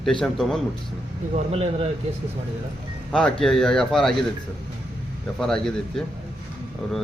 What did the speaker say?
Station ತೊಗೊಂಬಂದು ಮುಟ್ಟಿಸ್ತೀನಿ. ಈಗ ಅವ್ರ ಮೇಲೆ ಏನಾರ ಕೇಸ್ ಗೀಸ್ ಮಾಡಿದ್ದೀರಾ? ಹಾಂ, FIR ಆಗಿದೈತಿ ಸರ್, FIR ಆಗಿದೈತಿ ಅವರು.